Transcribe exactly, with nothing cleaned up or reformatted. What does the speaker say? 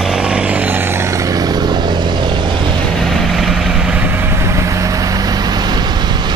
(no speech)